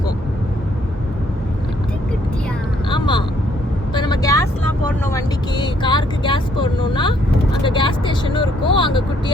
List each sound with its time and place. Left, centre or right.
2.9 s vehicle: centre
5.1 s speech: centre